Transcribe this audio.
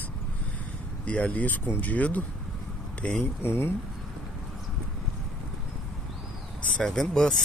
E ali escondido tem um Seven Bus.